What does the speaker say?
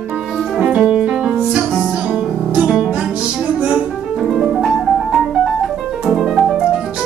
So, so, don't buy sugar.